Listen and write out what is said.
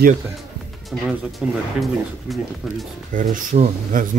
Где-то. Это мое законное требование сотрудника полиции. Хорошо, да.